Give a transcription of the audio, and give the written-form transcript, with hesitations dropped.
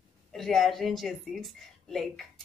Rearranges it like.